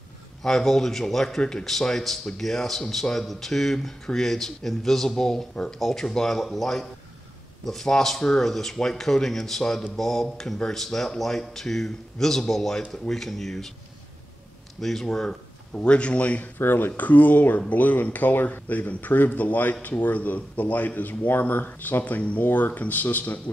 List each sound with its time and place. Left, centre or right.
0.4 s speech: centre
14.8 s speech: centre
15.0 s speech: centre
16.5 s speech: left